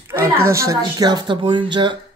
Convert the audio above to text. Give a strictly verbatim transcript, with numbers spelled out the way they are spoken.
Öyle Arkadaşlar, iki hafta boyunca.